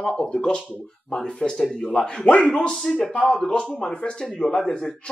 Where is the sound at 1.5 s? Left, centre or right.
Centre.